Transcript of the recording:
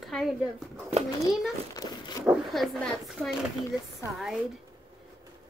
Kind of clean because that's going to be the side.